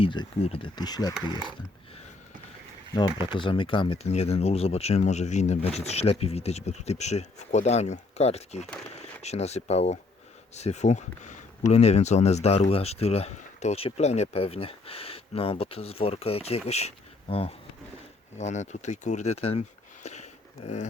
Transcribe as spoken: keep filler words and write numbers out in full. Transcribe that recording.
Widzę, kurde, ty ślepy jestem. Dobra, to zamykamy ten jeden ul, zobaczymy, może w innym będzie coś lepiej widać, bo tutaj przy wkładaniu kartki się nasypało syfu. W ogóle nie wiem, co one zdarły aż tyle. To ocieplenie pewnie. No, bo to z worka jakiegoś. O, i one tutaj, kurde, ten yy,